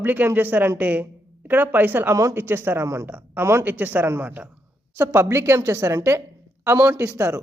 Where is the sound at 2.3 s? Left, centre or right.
Right.